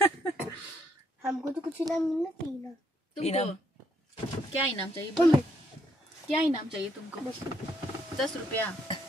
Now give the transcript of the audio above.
हमको तो कुछ इनाम मिलना चाहिए ना। तुमको क्या इनाम चाहिए? क्या इनाम चाहिए तुमको? 10 रुपया।